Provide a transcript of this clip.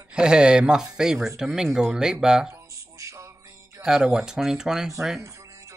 Hey, my favorite, Domingo Leyba. Out of what, 2020, right?